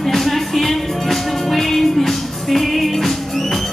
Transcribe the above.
That I can't forget the way that you feel.